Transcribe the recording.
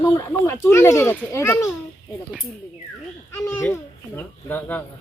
নোংরা নোংরা চুল লেগে গেছে, এই দেখো, এই দেখো চুল লেগে গেছে।